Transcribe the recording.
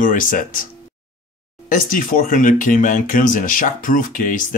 Reset. ST400 Cayman comes in a shockproof case.